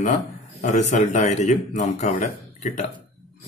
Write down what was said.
Result ആയിരിക്കും നമുക്കവിടെ കിട്ടുക.